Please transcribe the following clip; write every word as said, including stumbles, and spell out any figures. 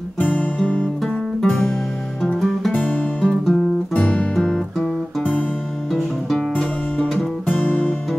(no speech)